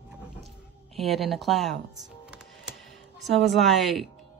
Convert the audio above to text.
Head in the clouds. So I was like,